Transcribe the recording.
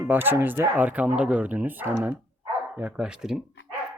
Bahçemizde arkamda gördüğünüz, hemen yaklaştırayım.